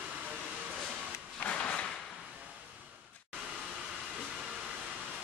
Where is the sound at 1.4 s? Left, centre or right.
Left.